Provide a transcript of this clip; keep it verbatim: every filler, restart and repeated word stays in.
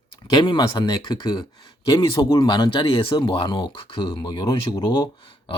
개미만 샀네 크크. 개미 소굴 만원짜리에서 뭐하노 크크. 뭐 요런 식으로. 어,